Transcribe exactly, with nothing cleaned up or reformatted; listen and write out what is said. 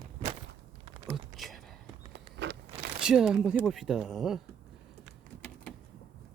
어쩌라. 자, 한번 해봅시다.